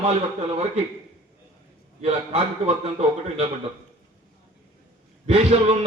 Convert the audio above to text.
హమాలి వర్గాల వరకు ఇలా కార్మిక వర్గంతో ఒకటే నిలబడ్డారు. దేశంలో ఉన్న.